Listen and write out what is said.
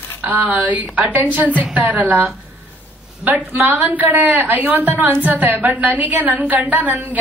Attention ಸಿಗ್ತಾ ಇರಲ್ಲ. But ಮಾವನ್ ಕಡೆ ಅಯ್ಯೋ ಅಂತಾನು ಅನ್ಸತ್ತೆ. ಬಟ್ ನನಗೆ ನನ್ ಗಂಡ ನನ್.